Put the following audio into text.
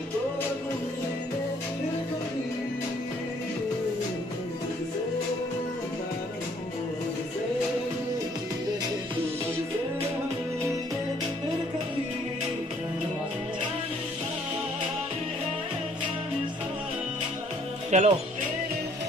चलो।